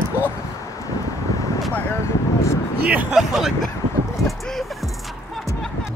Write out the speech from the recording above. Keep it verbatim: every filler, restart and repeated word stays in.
My arrogant. Yeah. Like that.